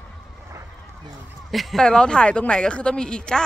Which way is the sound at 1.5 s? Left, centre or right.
Centre.